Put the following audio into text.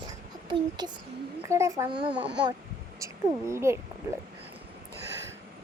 അപ്പോൾ എനിക്ക് സങ്കടം വന്ന് മമ്മ ഒറ്റക്ക് വീഡിയോ എടുക്കുള്ളൂ.